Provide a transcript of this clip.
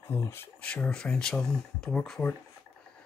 I'll sure find something to work for it.